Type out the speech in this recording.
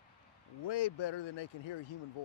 Way better than they can hear a human voice.